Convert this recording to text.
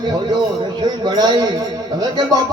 ફોજો રસોઈ બનાવી. હવે કે બાપુ.